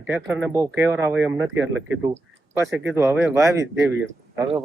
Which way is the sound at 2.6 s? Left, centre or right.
Centre.